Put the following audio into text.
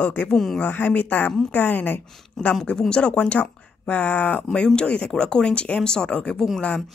Ở cái vùng 28K này này là một cái vùng rất là quan trọng. Và mấy hôm trước thì Thạch cũng đã call anh chị em short ở cái vùng là.